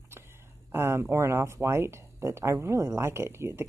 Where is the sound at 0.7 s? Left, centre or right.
Right.